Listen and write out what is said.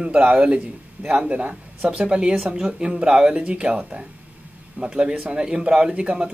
Embryology, ध्यान देना। सबसे पहले ये समझो एम्ब्रायोलॉजी क्या होता है, मतलब ये समझना, एम्ब्रायोलॉजी का मतलब।